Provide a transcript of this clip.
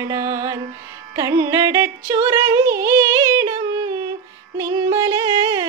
കാണാൻ കണ്ണടച്ചുറങ്ങേണം നിന്മല.